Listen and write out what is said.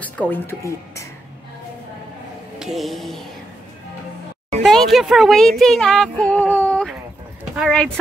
Going to eat. Okay. Thank you for waiting, Aku. All right.